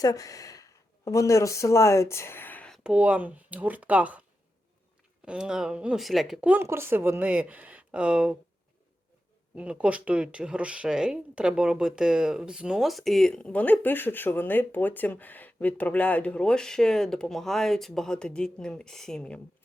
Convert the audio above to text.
Вони розсилають по гуртках, ну, всілякі конкурси, вони ну, коштують грошей, треба робити взнос, і вони пишуть, що вони потім відправляють гроші, допомагають багатодітним сім'ям.